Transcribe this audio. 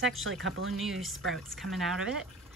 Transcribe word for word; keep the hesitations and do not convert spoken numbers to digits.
It's actually a couple of new sprouts coming out of it.